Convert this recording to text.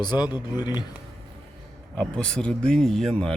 Позаду двері, а посередині є.